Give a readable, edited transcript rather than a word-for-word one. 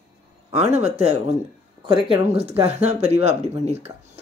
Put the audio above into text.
ஆணவத்தை கொஞ்சம் குறைக்கணுங்கிறதுக்காக தான் பெரியவா அப்படி பண்ணியிருக்கா.